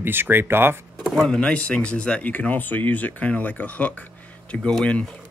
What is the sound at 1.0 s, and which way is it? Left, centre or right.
Speech, centre.